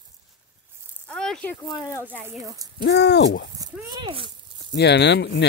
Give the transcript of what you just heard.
I'm gonna kick one of those at you. No. Come here. Yeah, no.